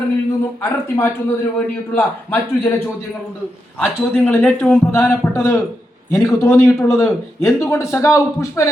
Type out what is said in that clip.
നിന്നും അടർത്തി മാറ്റുന്നതിന് വേണ്ടിയിട്ടുള്ള മറ്റു ചില ചോദ്യങ്ങളുണ്ട്. ആ ചോദ്യങ്ങളിൽ ഏറ്റവും പ്രധാനപ്പെട്ടത് എനിക്ക് തോന്നിയിട്ടുള്ളത്, എന്തുകൊണ്ട് സഖാവ് പുഷ്പനെ